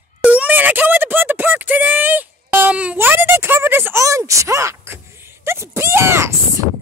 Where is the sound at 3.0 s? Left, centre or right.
Right.